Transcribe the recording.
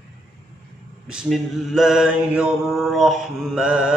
بسم الله الرحمن.